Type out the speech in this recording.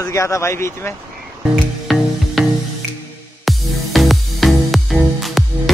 गया था भाई बीच में।